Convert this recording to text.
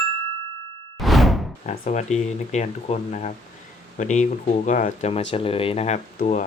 สวัสดีนักเรียนทุกคนนะครับ วันนี้คุณครูก็จะมาเฉลยนะครับ ตัว